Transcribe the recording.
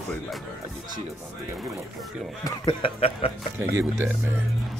Like, I get chills. Get him up, get him up. Can't get with that, man.